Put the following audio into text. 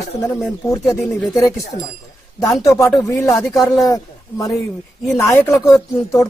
మేము పూర్తిగా దీన్ని వ్యతిరేకిస్తున్నాం. దాంతోపాటు వీళ్ళ అధికారుల మరి ఈ నాయకులకు తోడ్పాటు.